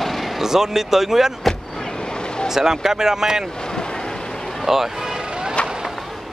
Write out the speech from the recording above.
Johnny Tới Nguyễn sẽ làm cameraman. Rồi.